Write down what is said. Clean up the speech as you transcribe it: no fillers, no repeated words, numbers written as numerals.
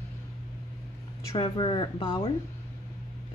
Trevor Bauer.